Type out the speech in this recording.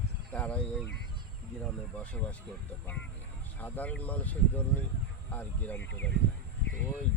তারাই এই গ্রামে বসবাস করতে পারবে। সাধারণ মানুষের জন্যে আর গ্রাম টেরাম নাই। ওই।